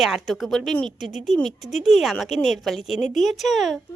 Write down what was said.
আর তোকে বলবে মিট্টু দিদি, মিট্টু দিদি আমাকে নেল পালিশ এনে দিয়েছো।